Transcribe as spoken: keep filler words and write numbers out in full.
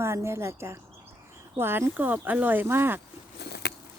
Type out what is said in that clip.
มาณนี้แหละจ้ะ หวานกรอบอร่อยมาก